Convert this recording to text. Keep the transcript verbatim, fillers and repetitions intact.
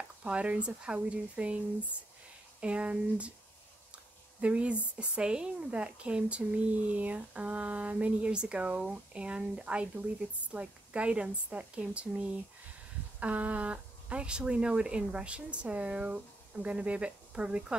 Patterns of how we do things. And there is a saying that came to me uh, many years ago, and I believe it's like guidance that came to me. Uh, I actually know it in Russian, so I'm gonna be a bit probably clumsy.